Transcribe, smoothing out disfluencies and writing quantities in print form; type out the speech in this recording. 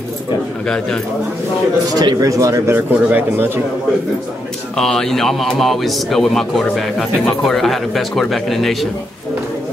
I got it done. Is Teddy Bridgewater a better quarterback than Munchie? You know, I'm always go with my quarterback. I think I had the best quarterback in the nation.